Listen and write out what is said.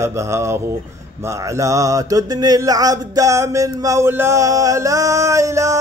أبهاه، ما لا تدني العبد من مولاه. لا إله.